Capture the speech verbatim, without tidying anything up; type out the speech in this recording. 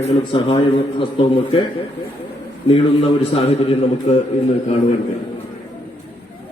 സഹായഹസ്തവുമൊക്കെ നീളുന്ന ഒരു സാഹചര്യം നമുക്ക് ഇന്ന് കാണുവാൻ കഴിയും.